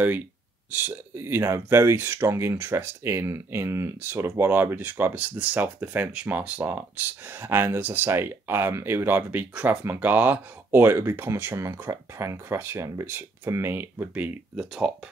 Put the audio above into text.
Very, you know, very strong interest in sort of what I would describe as the self-defense martial arts. And as I say, it would either be Krav Maga or it would be Poomsae and Pankration, which for me would be the top.